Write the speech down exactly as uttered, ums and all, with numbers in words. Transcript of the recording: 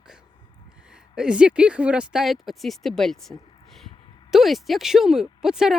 З яких виростають оці стебельці. Тобто, якщо ми поцарапаємо